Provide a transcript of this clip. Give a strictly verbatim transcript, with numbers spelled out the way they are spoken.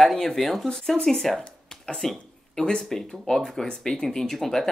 Em eventos. Sendo sincero, assim, eu respeito, óbvio que eu respeito, entendi completamente.